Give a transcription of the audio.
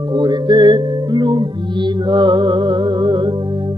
De lumină.